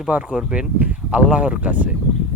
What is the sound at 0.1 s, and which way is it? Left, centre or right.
Speech, right.